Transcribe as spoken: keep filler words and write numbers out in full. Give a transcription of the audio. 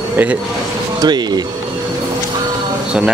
It hit three. So now.